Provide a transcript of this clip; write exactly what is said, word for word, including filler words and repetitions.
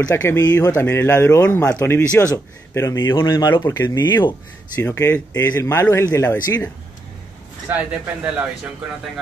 Resulta que mi hijo también es ladrón, matón y vicioso, pero mi hijo no es malo porque es mi hijo, sino que es el malo es el de la vecina. O sea, depende de la visión que uno tenga.